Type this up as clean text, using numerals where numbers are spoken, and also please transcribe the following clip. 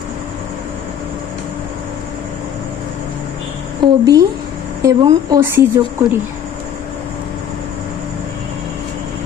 Obi এবং OC যোগ করি।